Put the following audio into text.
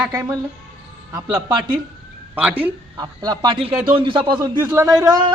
काय म्हणलं आपला पाटील? पाटील? आपला पाटील काय 2 दिवसापासून दिसला नाही रे.